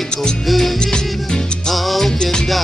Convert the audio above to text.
Complain? How can